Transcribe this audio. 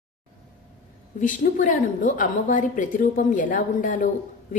విష్ణు పురాణంలో అమ్మవారి ప్రతిరూపం ఎలా ఉండాలో,